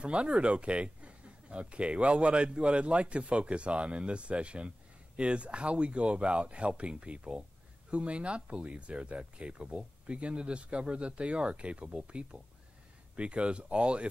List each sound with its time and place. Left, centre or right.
0.0 s speech: right